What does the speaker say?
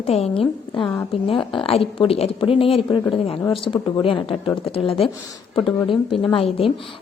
തേങ്ങയും പിന്നെ അരിപ്പൊടി ഉണ്ടെങ്കിൽ അരിപ്പൊടി ഇട്ട് കൊടുക്കുക. ഞാൻ കുറച്ച് പുട്ടുപൊടിയാണ് കേട്ടോ ഇട്ട് കൊടുത്തിട്ടുള്ളത്. പുട്ടുപൊടിയും പിന്നെ മൈദയും.